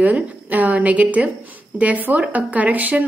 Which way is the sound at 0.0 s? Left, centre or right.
Right.